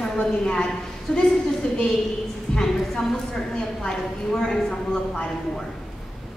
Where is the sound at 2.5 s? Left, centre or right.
Centre.